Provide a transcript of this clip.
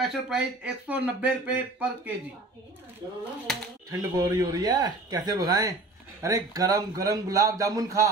Special price 190 रुपए पर KG. ठंड बहुत हो रही है, कैसे भगाएं? अरे गरम गरम गुलाब जामुन खा।